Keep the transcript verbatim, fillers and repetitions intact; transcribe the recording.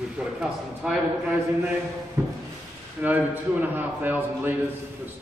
We've got a custom table that goes in there, and over two and a half thousand litres of